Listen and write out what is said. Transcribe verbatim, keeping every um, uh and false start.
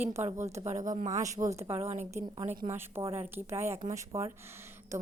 দিন পর বলতে পারো বা মাস বলতে পারো, অনেক দিন, অনেক মাস পর আর কি, প্রায় এক মাস পর। তো।